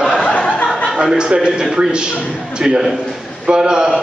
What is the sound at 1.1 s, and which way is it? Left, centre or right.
A man's voice, right.